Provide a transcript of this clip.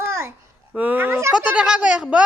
কত টাকা গো এক বক্স?